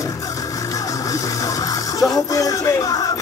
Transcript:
So I hope you're entertained.